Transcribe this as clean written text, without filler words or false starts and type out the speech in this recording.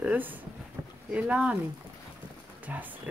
Ist Elani. Das